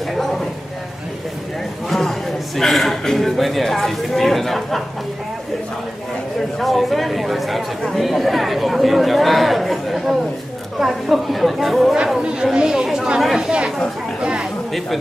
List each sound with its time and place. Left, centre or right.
0.1 s a sound: centre
1.9 s speech: centre
6.6 s speech: centre
12.5 s chatter: centre